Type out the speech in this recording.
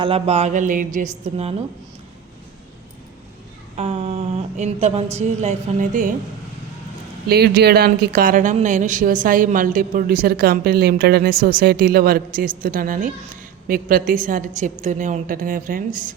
చాలా బాగా లీడ్ చేస్తున్నాను. ఇంత మంచి లైఫ్ అనేది లీడ్ చేయడానికి కారణం నేను Shivasai multi producer company limited అనే సొసైటీలో వర్క్ చేస్తున్నానని మీకు ప్రతిసారి చెప్తూనే ఉంటాను కదా ఫ్రెండ్స్.